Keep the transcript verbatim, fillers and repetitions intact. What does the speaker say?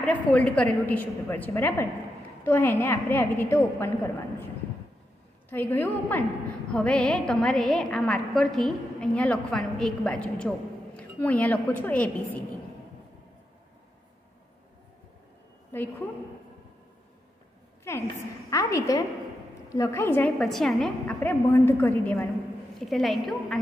આપણે ફોલ્ડ કરેલું tissue paper છે, બરાબર? તો એને આપણે આવી રીતે ઓપન કરવાનું છે. થઈ ગયું ઓપન. હવે તમારે આ માર્કરથી અહીંયા લખવાનું એક બાજુ. જો હું અહીંયા લખું છું એબીસીડી લખ્યું ફ્રેન્ડ્સ. આ રીતે લખાઈ જાય પછી આને આપણે બંધ કરી દેવાનું. એટલે લાગ્યું.